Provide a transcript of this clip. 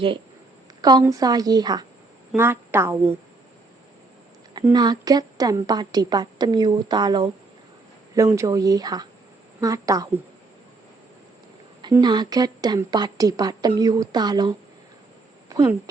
ရဲ့ကောင်းစားရေးဟာငါတာဝန်အနာဂတ်တံပတိပတမျိုးသားလုံးလုံခြုံရေးဟာငါတာဝန်အနာဂတ်တံပတိပတမျိုးသားလုံးဖွံ့။